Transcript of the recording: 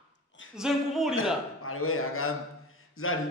Nze nkubuulira. Waliwo yagambye Zari.